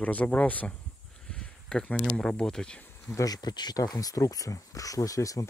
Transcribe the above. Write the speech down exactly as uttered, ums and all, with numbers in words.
Разобрался, как на нем работать. Даже прочитав инструкцию, пришлось лезть в